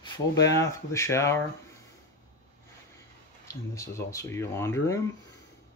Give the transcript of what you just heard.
Full bath with a shower. And this is also your laundry room.